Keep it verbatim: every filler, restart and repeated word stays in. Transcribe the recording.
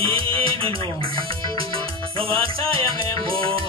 Yimi lo sobashaya ngengoma.